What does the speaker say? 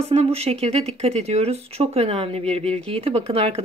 Bu şekilde dikkat ediyoruz. Çok önemli bir bilgiydi. Bakın arkadaşlar.